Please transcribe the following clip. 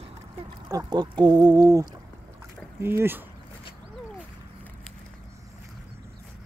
あっこあっこ。よいしょ。